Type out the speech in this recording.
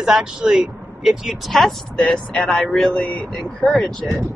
Actually, if you test this, and I really encourage it,